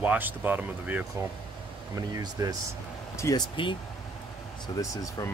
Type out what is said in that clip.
Wash the bottom of the vehicle. I'm going to use this TSP. So this is from